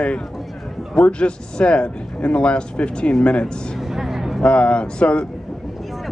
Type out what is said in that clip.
Were just said in the last 15 minutes. So.